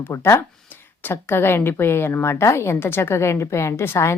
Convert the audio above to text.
పూట చక్కగా ఎండిపోయాయి అనమాట. ఎంత చక్కగా ఎండిపోయాయి అంటే సాయంత్రం.